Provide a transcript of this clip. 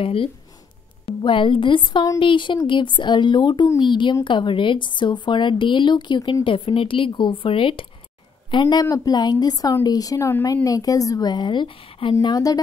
Well, this foundation gives a low to medium coverage, so for a day look you can definitely go for it. And I'm applying this foundation on my neck as well. And now that